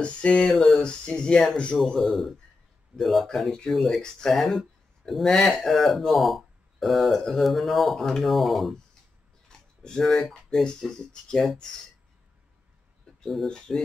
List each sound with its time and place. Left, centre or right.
0.0 s speech: left
1.9 s speech: centre
9.5 s speech: centre
13.2 s speech: centre